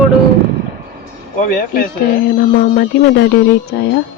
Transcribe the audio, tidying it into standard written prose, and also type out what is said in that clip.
ಇತ್ತೆ ನಮ್ಮ ಮದಿಮೆದಡೆ ರೀಚ್ ಆಯ.